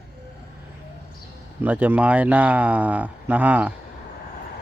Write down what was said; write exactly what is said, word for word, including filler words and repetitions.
น่าจะไม้หน้าหน้าห้า